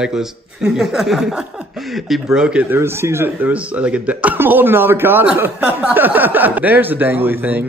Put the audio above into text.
Necklace. He broke it. There was like a. I'm holding an avocado. There's the dangly thing.